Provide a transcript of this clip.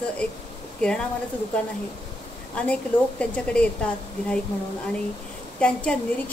एक किराणा मालाचं दुकान आहे. अनेक लोक त्यांच्याकडे येतात गिऱ्हाईक म्हणून आणि त्यांच्या निरीक्षण.